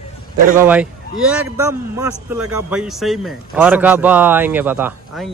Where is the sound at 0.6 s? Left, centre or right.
Centre.